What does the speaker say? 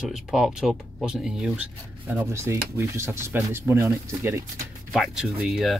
So it was parked up, wasn't in use, and obviously we've just had to spend this money on it to get it back to the